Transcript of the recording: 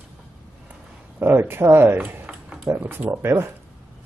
Okay, that looks a lot better.